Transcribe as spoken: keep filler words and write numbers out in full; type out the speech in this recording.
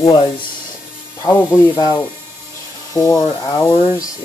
Was probably about four hours.